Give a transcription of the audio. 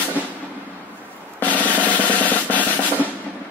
(no speech)